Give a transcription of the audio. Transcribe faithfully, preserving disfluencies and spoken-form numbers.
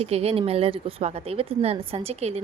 ಸಂಚಿಕೆಗೆ ನಿಮ್ಮೆಲ್ಲರಿಗೂ ಸ್ವಾಗತ. ಇವತ್ತಿನ ಸಂಚಿಕೆಯಲ್ಲಿ.